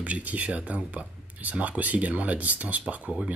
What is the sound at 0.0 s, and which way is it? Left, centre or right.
Speech, right.